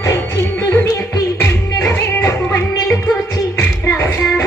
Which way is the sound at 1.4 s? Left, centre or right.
Left.